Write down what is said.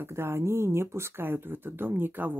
Когда они не пускают в этот дом никого.